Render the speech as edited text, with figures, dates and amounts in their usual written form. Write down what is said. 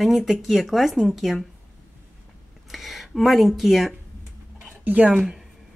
Они такие классненькие. Маленькие я.